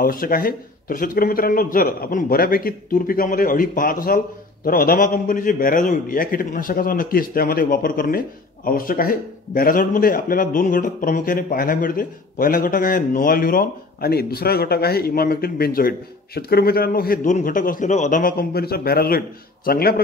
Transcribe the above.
आवश्यक आहे. तर शेतकरी मित्रांनो, जर आपण बऱ्यापैकी तूर पिकामध्ये अळी पाहत असाल तर अदामा कंपनीचे बॅराझोइड या कीटकनाशकाचा नक्कीच त्यामध्ये वापर करणे आवश्यक आहे. बॅराझोइडमध्ये आपल्याला दोन घटक प्रामुख्याने पाहायला मिळते. पहिला घटक आहे नोवाल्युरॉन आणि दुसरा घटक आहे इमामेक्टिन बेन्झोइट. शेतकरी मित्रांनो, हे दोन घटक असलेलं अदामा कंपनीचा बॅराझोइड चांगल्या